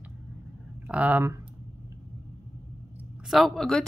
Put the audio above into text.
So a good